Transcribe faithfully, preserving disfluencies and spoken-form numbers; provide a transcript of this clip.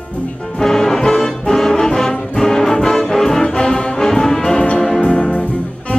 (no speech)